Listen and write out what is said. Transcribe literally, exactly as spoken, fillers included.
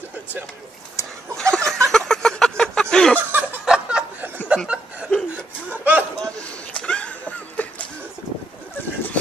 Don't tell me what.